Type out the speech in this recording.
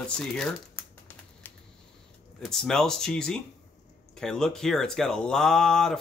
Let's see here. It smells cheesy. Okay, look here. It's got a lot of